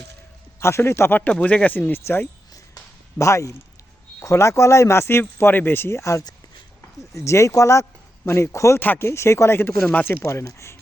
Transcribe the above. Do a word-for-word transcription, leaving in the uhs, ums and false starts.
আসলে তফাৎটা বুঝে গেছেন নিশ্চয় ভাই। খোলা কলায় মাছি পড়ে বেশি, আর যেই কলা মানে খোল থাকে সেই কলায় কিন্তু কোনো মাছি পড়ে না।